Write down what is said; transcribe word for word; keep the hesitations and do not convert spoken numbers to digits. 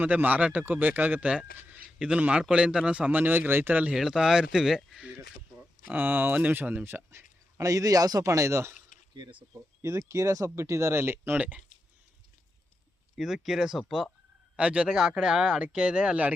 ಮತ್ತು ಮಾರಾಟಕ್ಕೂ ಬೇಕಾಗುತ್ತೆ. ಇದನ್ನು ಮಾಡ್ಕೊಳ್ಳಿ ಅಂತ ನಾವು ಸಾಮಾನ್ಯವಾಗಿ ರೈತರಲ್ಲಿ ಹೇಳ್ತಾ ಇರ್ತೀವಿ. ಒಂದು ನಿಮಿಷ, ಒಂದು ನಿಮಿಷ ಅಣ್ಣ. ಇದು ಯಾವ ಸೊಪ್ಪು ಅಣ್ಣ ಇದು? ಕೀರೆ ಸೊಪ್ಪು. ಇದು ಕೀರೆ ಸೊಪ್ಪು ಬಿಟ್ಟಿದ್ದಾರೆ ಇಲ್ಲಿ ನೋಡಿ. ಇದು ಕೀರೆ ಸೊಪ್ಪು. ಅದ್ರ ಜೊತೆಗೆ ಆ ಕಡೆ ಅಡಿಕೆ ಇದೆ, ಅಲ್ಲಿ ಅಡಿಕೆ.